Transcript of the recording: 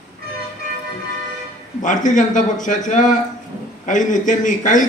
भारतीय जनता पक्षाच्या काही नेत्यांनी काही.